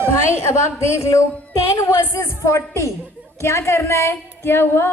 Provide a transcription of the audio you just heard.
भाई अब आप देख लो 10 वर्सेस 40, क्या करना है, क्या हुआ?